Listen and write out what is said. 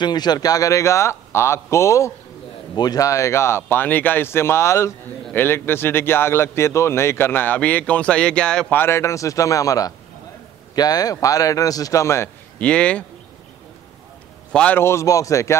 Extinguisher क्या करेगा? आग को बुझाएगा। पानी का इस्तेमाल इलेक्ट्रिसिटी की आग लगती है तो नहीं करना है। अभी ये कौन सा, ये क्या है? Fire hydrant system है हमारा। क्या है? Fire hydrant system है। ये फायर होज बॉक्स है। क्या?